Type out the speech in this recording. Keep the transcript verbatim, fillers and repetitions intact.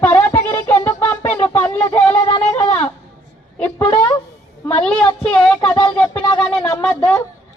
పర్వతగిరికి ఎందుకు పంపిండ్రు? పనులు చేయలేదనే కదా. ఇప్పుడు మళ్ళీ వచ్చి ఏ కథలు చెప్పినా కానీ నమ్మద్దు.